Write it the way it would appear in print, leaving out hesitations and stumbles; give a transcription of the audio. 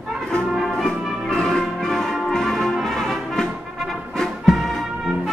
(no speech)